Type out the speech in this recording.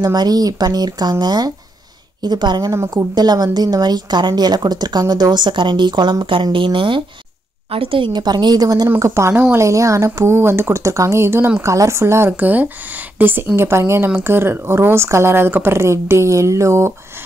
இந்த மாதிரி பண்ணியிருக்காங்க. இது பாருங்கள், நமக்கு உட்டில் வந்து இந்த மாதிரி கரண்டியெல்லாம் கொடுத்துருக்காங்க. தோசை கரண்டி, குழம்பு கரண்டின்னு. அடுத்தது இங்கே பாருங்கள், இது வந்து நமக்கு பனை ஓலையிலே ஆன பூ வந்து கொடுத்துருக்காங்க. இதுவும் நமக்கு கலர்ஃபுல்லாக இருக்குது. இங்கே பாருங்கள், நமக்கு ரோஸ் கலர், அதுக்கப்புறம் ரெட்டு, எல்லோ.